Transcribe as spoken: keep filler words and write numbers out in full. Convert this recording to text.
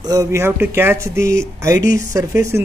Uh, we have to catch the I D surface in.